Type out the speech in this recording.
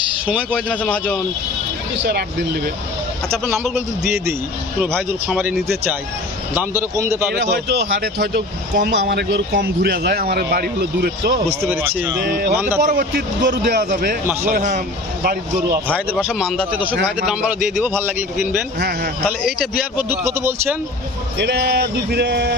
সময় কয়দিন আছে মহাজন? 2-4-8 দিন নেবে। আচ্ছা, আপনার নাম্বারগুলো তো দিয়ে দিই, কোনো ভাই যদি খামারে নিতে চাই, দাম দরে কম দিয়ে পাবে তো? এরা হয়তো হাটে হয়তো কম, আমার গরু কম ঘুরে যায়, আমার বাড়ি হলো দূরে তো। বুঝতে পেরেছি। যে হয়তো মান্দাতে। পরবর্তী গরু দেওয়া যাবে। মাশাআল্লাহ। হ্যাঁ, বাড়ির গরু আছে। ভাইদের বাসা মান্দাতে। দর্শক, ভাইদের নাম্বারও দিয়ে দিব, ভালো লাগলে কিনবেন। হ্যাঁ। তাহলে এইটা বিয়ার পর দুধ কত বলছেন? এটা দুপুরে।